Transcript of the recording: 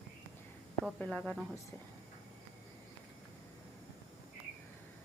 টবে লাগানো হয়েছে।